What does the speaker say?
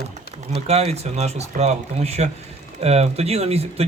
Вмикаються в нашу справу, тому що тоді.